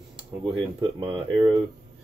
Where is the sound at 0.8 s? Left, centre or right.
Right.